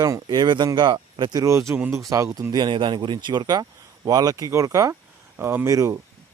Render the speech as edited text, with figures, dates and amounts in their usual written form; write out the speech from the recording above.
ఏ విధంగా ప్రతిరోజు ముందుకు సాగుతుంది అనే దాని గురించి కూడా వాళ్ళకి కూడా మీరు.